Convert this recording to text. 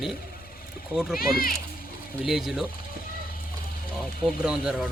కోట్రపాడు విలేజ్లో ప్రోగ్రాం జరగడం.